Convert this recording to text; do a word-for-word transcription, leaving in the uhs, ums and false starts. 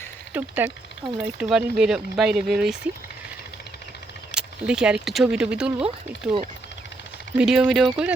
টুকটাক আমরা একটু বাড়ির বেরো বাইরে বেরোইছি, দেখি আর একটু ছবি টবি তুলবো, একটু ভিডিও ভিডিও করে।